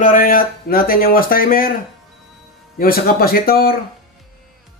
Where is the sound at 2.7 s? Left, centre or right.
Left.